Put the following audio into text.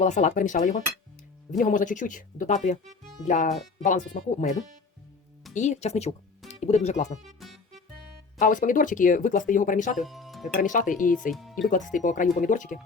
Салат, перемішала його. В нього можна чуть-чуть додати для балансу смаку меду і часничок. І буде дуже класно. А ось помідорчики викласти його, перемішати і викласти по краю помідорчики.